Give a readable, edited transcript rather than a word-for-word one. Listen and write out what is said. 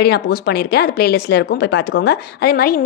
நான் போஸ்ட் பண்ணியிருக்கேன், அது பிளேலிஸ்ட்டில் இருக்கும், போய் பார்த்துக்கோங்க. அதே மாதிரி.